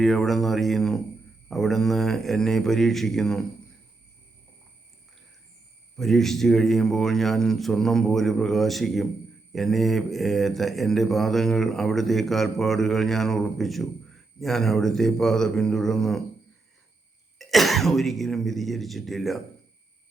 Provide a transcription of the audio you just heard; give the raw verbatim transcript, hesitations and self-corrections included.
അവിടുന്ന് അറിയുന്നു. അവിടുന്ന് എന്നെ പരീക്ഷിക്കുന്നു. പരീക്ഷിച്ചു കഴിയുമ്പോൾ ഞാൻ സ്വർണം പോലെ പ്രകാശിക്കും. എന്നെ എന്റെ പാദങ്ങൾ അവിടുത്തെ കാൽപ്പാടുകൾ ഞാൻ ഉറപ്പിച്ചു. ഞാൻ അവിടുത്തെ പാത പിന്തുടർന്ന് ഒരിക്കലും വ്യതിചലിച്ചിട്ടില്ല.